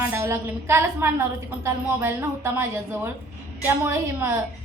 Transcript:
मांडावं लागलं. मी कालच मांडणार होती, पण काल मोबाईल नव्हता माझ्याजवळ, त्यामुळे हे.